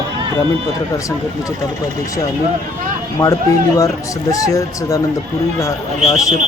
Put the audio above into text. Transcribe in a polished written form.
ग्रामीण पत्रकार संघटनेचे तालुका अध्यक्ष अनिल माडपेलीवार, सदस्य सदानंद पुरी, राश.